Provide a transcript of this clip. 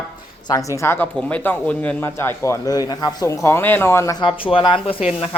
สั่งสินค้ากับผมไม่ต้องโอนเงินมาจ่ายก่อนเลยนะครับ ส่งของแน่นอนนะครับ ชัวร์1,000,000%นะครับ